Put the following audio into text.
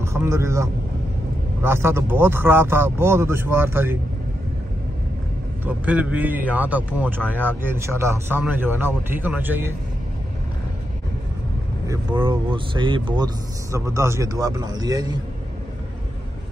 अल्हम्दुलिल्लाह, रास्ता तो बहुत ख़राब था, बहुत दुश्वार था जी, तो फिर भी यहाँ तक पहुँच आए हैं। आगे इंशाल्लाह सामने जो है ना वो ठीक होना चाहिए। ये वो सही बहुत ज़बरदस्त ये दुआ बना दिया है जी।